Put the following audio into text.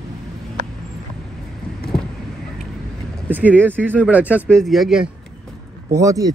इसकी rare seats में बड़ा अच्छा स्पेस दिया गया है, बहुत ही।